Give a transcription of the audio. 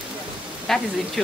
That is the truth.